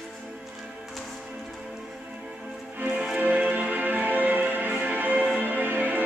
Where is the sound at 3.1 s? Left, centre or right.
Right.